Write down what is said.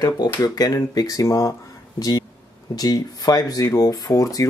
Of your Canon Pixma G5040.